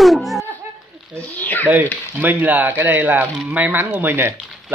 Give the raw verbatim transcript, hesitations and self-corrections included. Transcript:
Đây, mình là cái đây là may mắn của mình này.